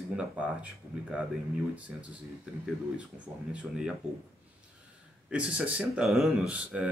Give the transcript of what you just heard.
Segunda parte, publicada em 1832, conforme mencionei há pouco. Esses 60 anos